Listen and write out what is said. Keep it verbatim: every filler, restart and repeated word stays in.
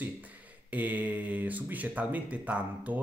Sì, e subisce talmente tanto.